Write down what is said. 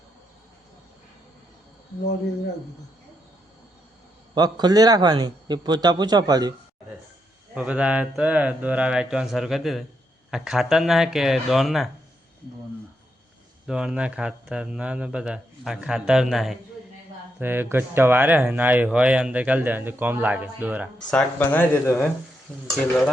પગ ખુલ્લી રાખવાની, એ પોતા પૂછો પડ્યું. બધા તો દોરા વેચવાનું શરૂ કરી દીધું. આ ખાતરના હે કે દોણના? દોણના ખાતરના ને બધા આ ખાતરના હે. તો એ ગટ્ટો વારે હે ને આ હોય અંદર કરી દેવાનું તો કોમ લાગે દોરા. શાક બનાવી દીધું હે. ગેલોડા.